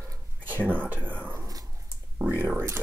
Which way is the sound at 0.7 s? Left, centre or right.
Right.